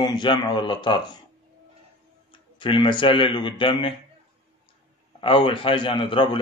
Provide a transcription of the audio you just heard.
جمع ولا طرح. في المسألة اللي قدامنا أول حاجة هنضربه.